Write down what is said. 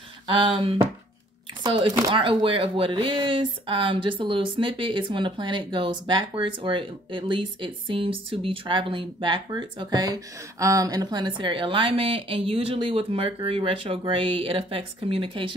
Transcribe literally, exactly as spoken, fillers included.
Um, so if you aren't aware of what it is, um, just a little snippet, it's when the planet goes backwards, or at least it seems to be traveling backwards, okay, um, in the planetary alignment. And usually with Mercury retrograde, it affects communication.